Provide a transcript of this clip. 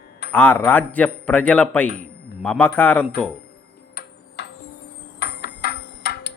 ఆ రాజ్య ప్రజలపై మమకారంతో.